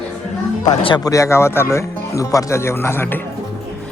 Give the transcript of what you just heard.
पाच्छापूर या गावात आलो आहे दुपारच्या जेवणासाठी.